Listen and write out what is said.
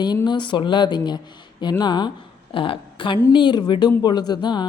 சொல்லாதீங்க. ஏன்னா கண்ணீர் விடும் பொழுது தான்.